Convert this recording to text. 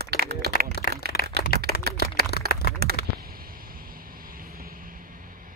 Qué huevón, ¿no?